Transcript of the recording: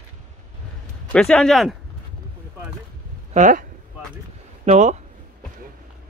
Where's Anjan? Huh? No?